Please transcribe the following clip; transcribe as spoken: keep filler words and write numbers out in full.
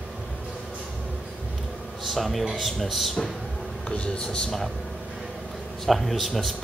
Samuel Smith's, because it's a smart. Samuel Smith's.